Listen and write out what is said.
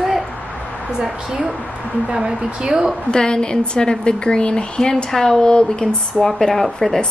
Is that cute? I think that might be cute. Then instead of the green hand towel, we can swap it out for this